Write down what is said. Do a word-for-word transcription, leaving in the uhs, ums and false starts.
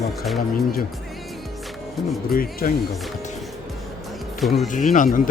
관람 인증. 이거는 무료 입장인가 것 같아요. 돈을 주진 않는데.